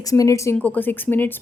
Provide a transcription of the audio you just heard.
6 minutes, ఇంకొక 6 minutes.